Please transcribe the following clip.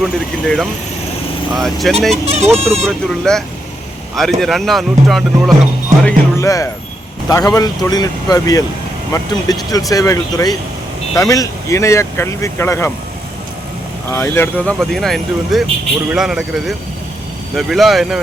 கொண்டிருக்கின்ற இடம் சென்னை கோட்டூர்புரத்தில் உள்ள அறிஞர் அண்ணா நூற்றாண்டு நூலகம் அருகில் உள்ள தகவல் தொழில்நுட்பவியல் மற்றும் டிஜிட்டல் சேவைகள் துறை தமிழ் இணைய கல்விக் கழகம். இந்த இடத்துல தான் பார்த்தீங்கன்னா இன்று வந்து ஒரு விழா நடக்கிறது. இந்த விழா.